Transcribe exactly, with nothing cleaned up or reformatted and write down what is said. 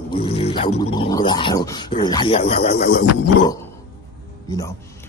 You know.